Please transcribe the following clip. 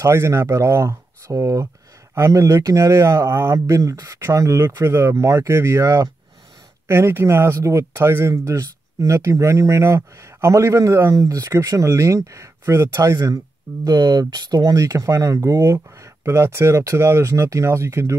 Tizen app at all. So I've been looking at it. I've been trying to look for the market, the app, anything that has to do with Tizen. There's nothing running right now. I'm gonna leave in the description a link for the Tizen, just the one that you can find on Google. But that's it. Up to that, there's nothing else you can do.